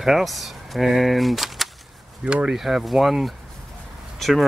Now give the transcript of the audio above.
House, and we already have one tumor.